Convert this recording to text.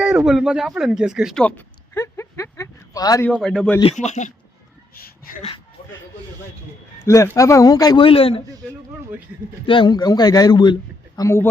ગાયરું બોલે, પાછા આપણે ને કેસ કે સ્ટોપ. ભારી હો ભાઈ, ડબલ. લે હા ભાઈ, હું કઈ બોલ્યો એને? હું કઈ ગાયરું બોલ્યો? આમ ઊભો.